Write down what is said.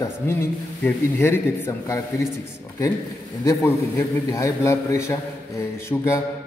Meaning we have inherited some characteristics, okay? And therefore you can have maybe high blood pressure, sugar.